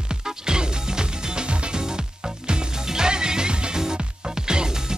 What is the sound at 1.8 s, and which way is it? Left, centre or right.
Music, right.